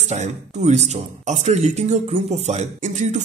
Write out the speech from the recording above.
Time to restore. After deleting your Chrome profile in 3 to